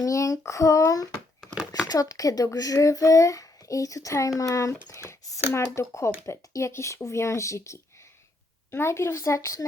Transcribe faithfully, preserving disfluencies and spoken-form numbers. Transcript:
Miękką, szczotkę do grzywy i tutaj mam smar do kopyt i jakieś uwiąziki. Najpierw zacznę.